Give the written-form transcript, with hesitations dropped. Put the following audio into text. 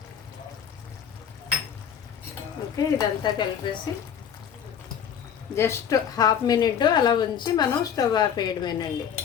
Okay, ఇదంతా కలిపేసి just half minute అలా ఉంచి మనం స్టవ్ ఆపేయడమేనండి.